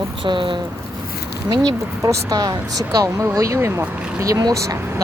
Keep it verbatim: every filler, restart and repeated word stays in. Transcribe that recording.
От е, мені б просто цікаво, ми воюємо, б'ємося.